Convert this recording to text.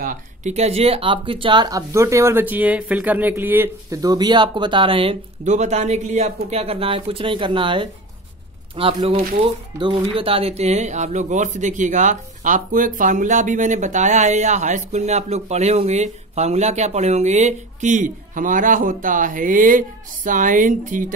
ठीक है, ये आपकी चार, अब दो टेबल बची है फिल करने के लिए, तो दो भी आपको बता रहे हैं। दो बताने के लिए आपको क्या करना है, कुछ नहीं करना है, आप लोगों को दो वो भी बता देते हैं, आप लोग गौर से देखिएगा। आपको एक फार्मूला भी मैंने बताया है, या हाई स्कूल में आप लोग पढ़े होंगे, फार्मूला क्या पढ़े होंगे कि हमारा होता है साइन थीटा।